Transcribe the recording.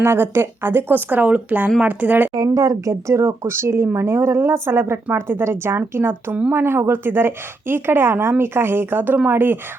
ಆಗುತ್ತೆ. ಅದಕ್ಕೋಸ್ಕರ ಅವಳು ಪ್ಲ್ಯಾನ್ ಮಾಡ್ತಿದ್ದಾಳೆ. ಟೆಂಡರ್ ಗೆದ್ದಿರೋ ಖುಷಿಲಿ ಮನೆಯವರೆಲ್ಲ ಸೆಲೆಬ್ರೇಟ್ ಮಾಡ್ತಿದ್ದಾರೆ. ಜಾನಕಿನ ತುಂಬಾ ಹೊಗಳ್ತಿದ್ದಾರೆ. ಈ ಕಡೆ ಅನಾಮಿಕಾ ಹೇಗಾದರೂ ಮಾಡಿ.